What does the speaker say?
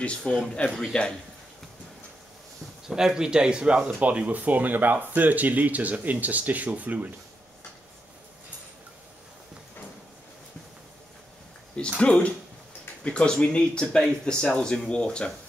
Is formed every day. So every day throughout the body we're forming about 30 litres of interstitial fluid. It's good because we need to bathe the cells in water.